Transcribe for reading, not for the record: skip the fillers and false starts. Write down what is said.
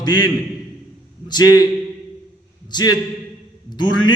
দিন যে যে দুর্নীতি।